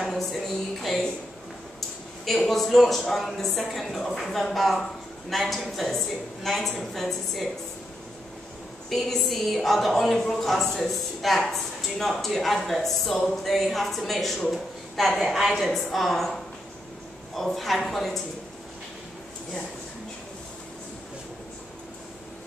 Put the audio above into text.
Channels in the UK. It was launched on the 2nd of November 1936. BBC are the only broadcasters that do not do adverts, so they have to make sure that their items are of high quality. Yeah.